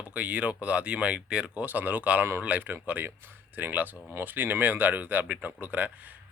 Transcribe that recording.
பக்கம் ஈரப்பதம் அதிகமாகிட்டே இருக்கோ, ஸோ அந்தளவுக்கு காளானோட லைஃப் டைம் குறையும். சரிங்களா? ஸோ மோஸ்ட்லி இனிமேல் வந்து அடுத்த அப்டேட் நான் கொடுக்குறேன்.